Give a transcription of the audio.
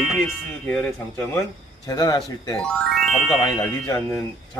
ABS 계열의 장점은 재단하실 때 가루가 많이 날리지 않는.